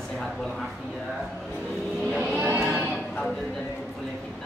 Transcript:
Sehat walafiat. Mudah-mudahan hadir dan kumpulnya kita.